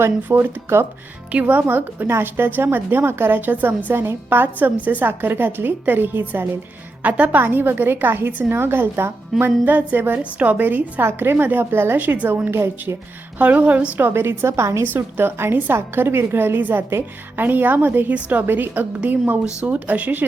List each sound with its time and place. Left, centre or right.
0.3 s a woman's voice: right
1.3 s a woman's voice: right
11.0 s a woman's voice: right
12.5 s a woman's voice: right
13.4 s a woman's voice: right
14.1 s a woman's voice: right
14.8 s a woman's voice: right